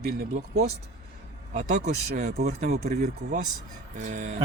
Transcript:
Мобільний блокпост, а також поверхневу перевірку вас.